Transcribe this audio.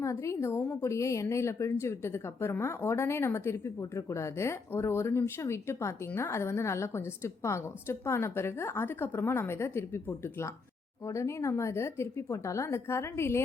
மாதிரி இந்த ஓமப்பொடியை எண்ணெயில் பிழிஞ்சு விட்டதுக்கு அப்புறமா உடனே நம்ம திருப்பி போட்டுறக்கூடாது. ஒரு நிமிஷம் விட்டு பார்த்தீங்கன்னா அது வந்து நல்லா கொஞ்சம் ஸ்டிப் ஆகும். ஸ்டிப் ஆன பிறகு அதுக்கப்புறமா நம்ம இதை திருப்பி போட்டுக்கலாம். உடனே நம்ம இதை திருப்பி போட்டாலும் அந்த கரண்டிலே